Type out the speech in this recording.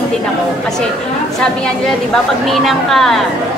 Din ako. Kasi sabi nga nila, di ba, pag ninang ka,